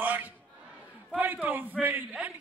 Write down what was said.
Fight or fail.